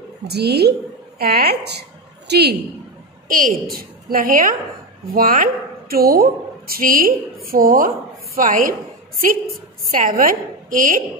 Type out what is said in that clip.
G H T, 8. Now here 1, 2, 3, 4, 5, 6, 7, 8.